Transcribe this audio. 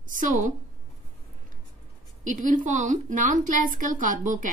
So it will form non-classical carbocation.